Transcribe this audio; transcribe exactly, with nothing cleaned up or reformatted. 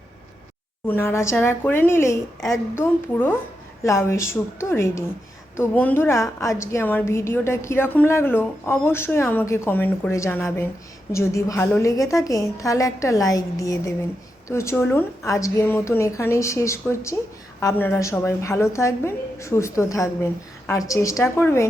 নাড়াচাড়া করে নিলেই একদম পুরো লাউয়ের শুক্তো রেডি। তো বন্ধুরা, আজকে আমার ভিডিওটা কীরকম লাগলো অবশ্যই আমাকে কমেন্ট করে জানাবেন। যদি ভালো লেগে থাকে তাহলে একটা লাইক দিয়ে দেবেন। তো চলুন আজকের মতন এখানেই শেষ করছি। আপনারা সবাই ভালো থাকবেন, সুস্থ থাকবেন আর চেষ্টা করবেন।